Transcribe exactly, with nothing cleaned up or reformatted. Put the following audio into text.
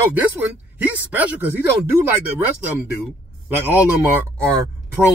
This one, he's special because he don't do like the rest of them do. Like all of them are, are prone.